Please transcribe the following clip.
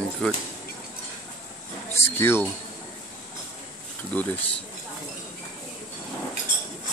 Good skill to do this.